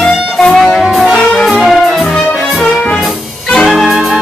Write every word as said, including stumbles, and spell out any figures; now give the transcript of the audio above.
(no speech)